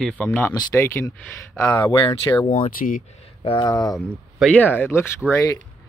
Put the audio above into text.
If I'm not mistaken, wear and tear warranty. But yeah, it looks great.